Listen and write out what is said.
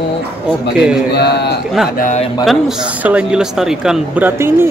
Oke. Sebagian juga Nah, ada yang baru. Kan selain dilestarikan, berarti ini